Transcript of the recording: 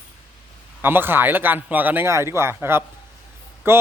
เอามาขายแล้วกันว่ากันง่ายๆดีกว่านะครับ ก็